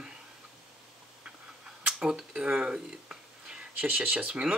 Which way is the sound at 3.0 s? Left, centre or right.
Right.